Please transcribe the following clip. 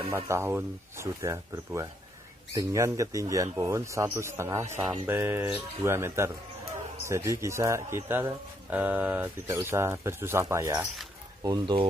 4 tahun sudah berbuah dengan ketinggian pohon 1,5 sampai 2 meter. Jadi kita tidak usah bersusah payah untuk.